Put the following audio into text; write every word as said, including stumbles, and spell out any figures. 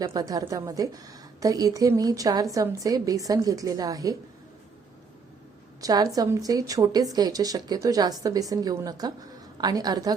पदार्थामध्ये. तर इथे मी चार चमचे बेसन घेतलेलं आहे. चार चमचे छोटेच घ्यायचे, शक्यतो जास्त बेसन घेऊ नका. आणि अर्धा.